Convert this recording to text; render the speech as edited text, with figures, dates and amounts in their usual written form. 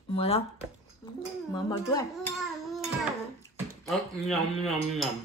Mời đâu? Mời bà chú em. Nhầm nhầm nhầm.